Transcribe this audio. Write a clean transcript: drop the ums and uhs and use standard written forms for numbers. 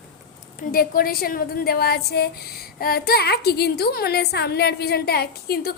Decoration মতন দেওয়া আছে। তো একই কিন্তু, মানে সামনে আর পিছনটা একই, কিন্তু।